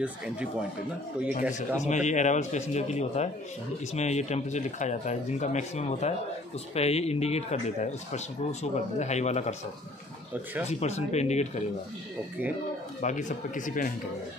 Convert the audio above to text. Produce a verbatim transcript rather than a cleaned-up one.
इस entry point पे ना, तो ये कैसे काम इसमें ये अराइवल्स पैसेंजर के लिए होता है। इसमें ये टेम्परेचर लिखा जाता है, जिनका मैक्सिमम होता है उस पर ये इंडिकेट कर देता है, उस पर्सन को शो कर देता है, हाई वाला कर्सर। अच्छा, उसी पर्सन पे इंडिकेट करेगा। ओके, बाकी सब पे किसी पे नहीं करेगा।